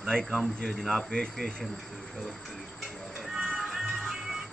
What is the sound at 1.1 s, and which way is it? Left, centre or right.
Speech, centre.